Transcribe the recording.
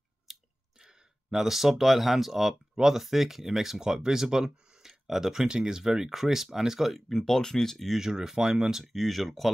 Now the subdial hands are rather thick, it makes them quite visible. The printing is very crisp and it's got in Baltany's usual refinement, usual quality.